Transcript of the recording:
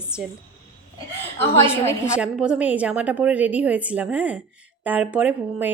এসছেন। ভীষণই খুশি। আমি প্রথমে এই জামাটা পরে রেডি হয়েছিলাম, হ্যাঁ, তারপরে।